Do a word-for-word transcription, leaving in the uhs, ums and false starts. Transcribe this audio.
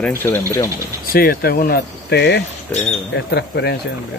Transferencia de embrión, ¿verdad? Sí, esta es una T E, T E, es transferencia de embrión.